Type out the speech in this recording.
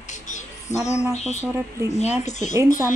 Kemarin aku sore belinya dibeliin sama.